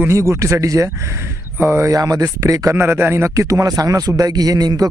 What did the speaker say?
दोन्ही गोष्टीसाठी जे आहे यामध्ये स्प्रे करणार आहे आणि नक्कीच तुम्हाला सांगणारसुद्धा आहे की हे नेमकं.